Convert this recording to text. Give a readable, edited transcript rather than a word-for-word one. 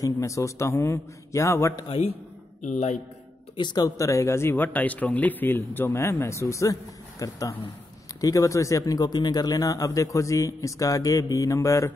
Think मैं सोचता हूँ, या what I like. तो इसका उत्तर रहेगा जी what I strongly feel, जो मैं महसूस करता हूँ। ठीक है बच्चों, इसे अपनी कॉपी में कर लेना। अब देखो जी इसका आगे बी नंबर।